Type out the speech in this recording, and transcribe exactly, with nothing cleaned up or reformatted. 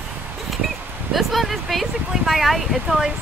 This one is basically my height until I